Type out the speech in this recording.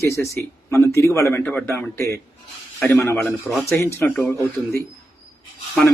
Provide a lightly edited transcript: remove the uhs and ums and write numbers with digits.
చేసేసి మనం తిరిగి వాళ్ళ వెంటబడ్డామంటే అది మనం వాళ్ళని ప్రోత్సహించినట్టు అవుతుంది. మనం.